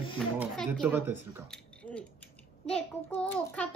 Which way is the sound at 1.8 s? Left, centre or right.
Centre.